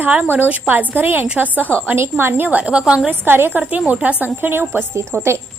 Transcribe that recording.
ढाळ, मनोज पाचघरे यांच्यासह अनेक मान्यवर व काँग्रेस कार्यकर्ते मोठ्या संख्येने उपस्थित होते.